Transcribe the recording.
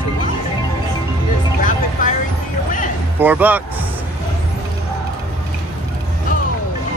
Just rapid firing through your win. $4.